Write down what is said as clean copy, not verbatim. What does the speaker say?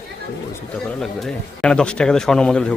ও জুতা করা লাগবে রে। এখানে 10 টাকাতে স্বর্ণ মন্দির।